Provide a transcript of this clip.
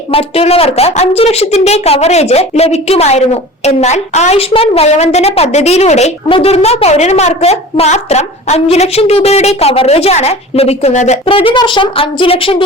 മറ്റുള്ളവർക്ക് 5 ലക്ഷത്തിന്റെ കവറേജ് ലഭിക്കുമായിരുന്നു. എന്നാൽ ആയുഷ്മാൻ വയോവന്ദന പദ്ധതിയിലൂടെ മുതിർന്ന പൗരന്മാർക്ക് മാത്രം 5 ലക്ഷം രൂപയുടെ കവറേജാണ് ലഭിക്കുന്നത്. പ്രതിവർഷം 5 ലക്ഷം.